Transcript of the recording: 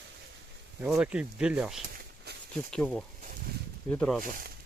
І отакий біляш. Пів кіло. Відразу.